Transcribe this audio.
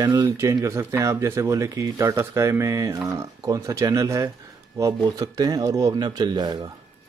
Channel change कर सकते हैं आप, जैसे बोले कि टाटा स्काई में कौन सा चैनल है वो आप बोल सकते हैं और वो अपने आप चल जाएगा।